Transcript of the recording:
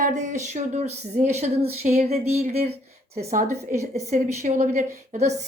Yerde yaşıyordur, sizin yaşadığınız şehirde değildir. Tesadüf eseri bir şey olabilir ya da.